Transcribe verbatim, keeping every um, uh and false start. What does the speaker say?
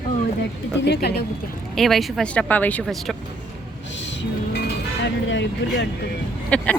That ತಿಂದ್ರೆ ಕಳ್ದೋಗ್ಬಿಡ್ತೀಯ. ಏ Vaishu first ಅಪ್ಪ, ವೈಶು ಫಸ್ಟು. ನೋಡಿದೆ, ಅವರಿಬ್ಬರದು ಅನ್ಕೊಂಡು.